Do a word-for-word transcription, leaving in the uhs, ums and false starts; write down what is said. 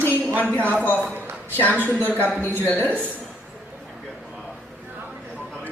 On behalf of Shyam Sundar Company Jewelers.